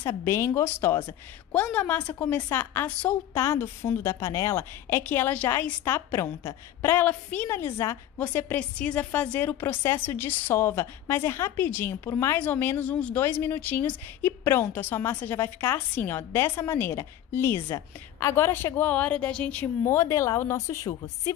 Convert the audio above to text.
Bem gostosa. Quando a massa começar a soltar do fundo da panela, é que ela já está pronta. Para ela finalizar, você precisa fazer o processo de sova, mas é rapidinho, por mais ou menos uns 2 minutinhos e pronto, a sua massa já vai ficar assim, ó, dessa maneira, lisa. Agora chegou a hora da gente modelar o nosso churros. Se